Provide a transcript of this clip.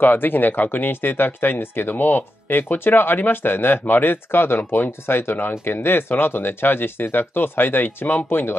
か、ぜひね、確認していただきたいんですけども、こちらありましたよね。マルエツカードのポイントサイトの案件で、その後ね、チャージしていただくと最大1万ポイントが